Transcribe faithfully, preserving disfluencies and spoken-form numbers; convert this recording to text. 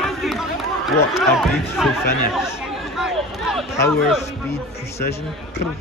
What a beautiful finish. Power, speed, precision.